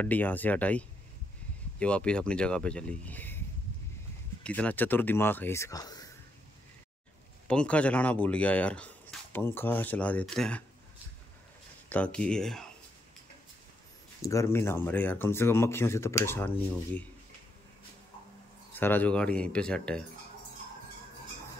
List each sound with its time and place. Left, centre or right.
0.0 s speech: centre
7.4 s speech: centre
11.9 s speech: centre
14.2 s speech: centre
18.7 s speech: centre